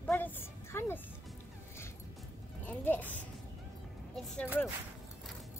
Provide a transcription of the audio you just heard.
But it's kind of... And this is the roof.